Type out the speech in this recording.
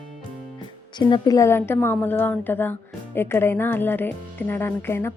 చిన్నపిల్లలంటే మామూలుగా ఉంటుందా? ఎక్కడైనా అల్లరే, తినడానికైనా.